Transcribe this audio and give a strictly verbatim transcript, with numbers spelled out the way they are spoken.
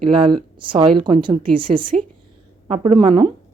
ఇలా సాయిల్ కొంచెం తీసేసి అప్పుడు మనం.